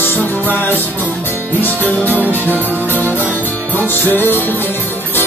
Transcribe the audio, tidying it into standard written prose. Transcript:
Sunrise from Eastern Ocean, but I don't sail to me.